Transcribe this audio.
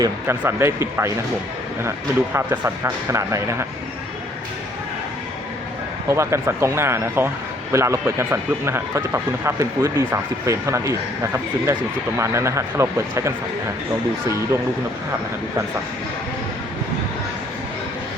มกันสั่นได้ปิดไปนะครับผมนะฮะไม่รู้ภาพจะสั่นขนาดไหนนะฮะ เพราะว่ากันสั่นกล้องหน้านะเขาเวลาเราเปิดกันสั่นปุ๊บนะฮะเขาจะปรับคุณภาพเป็น Full HD 30 เฟรมเท่านั้นเองนะครับซึ่งได้สูงสุดประมาณนั้นนะฮะถ้าเราเปิดใช้กันสั่นนะฮะลองดูสีลองดูคุณภาพนะฮะดูการสั่น